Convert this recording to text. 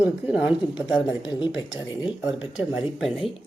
436 மதிப்பெண்கள் பெற்றார் எனில் அவர் பெற்ற மதிப்பெண்ணை.